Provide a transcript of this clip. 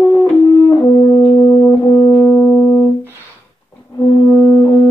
(no speech)